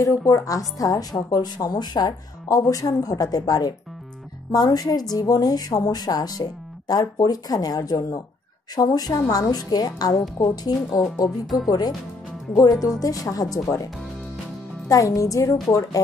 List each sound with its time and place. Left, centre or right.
0.0 s speech: left
2.4 s a woman's voice: left
11.2 s speech: centre
12.5 s speech: left
14.9 s speech: left